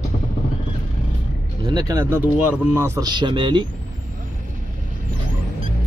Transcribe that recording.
هنا كان عندنا دوار بن ناصر الشمالي.